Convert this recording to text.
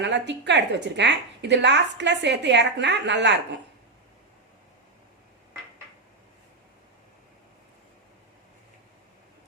நல்லா திக்காக எடுத்து வச்சுருக்கேன். இது லாஸ்ட்டில் சேர்த்து இறக்குனா நல்லாயிருக்கும்.